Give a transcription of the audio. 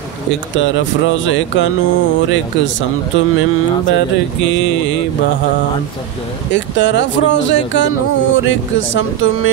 एक तरफ रोज़े का नूर, एक समत मिंबर की बहार। एक तरफ रोज़े का नूर, एक समत।